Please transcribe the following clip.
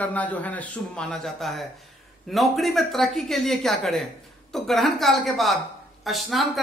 करना जो है ना शुभ माना जाता है। नौकरी में तरक्की के लिए क्या करें, तो ग्रहण काल के बाद स्नान।